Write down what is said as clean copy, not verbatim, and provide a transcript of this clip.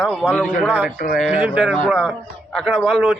వాళ్ళు కూడా music director కూడా అక్కడ వాళ్ళు.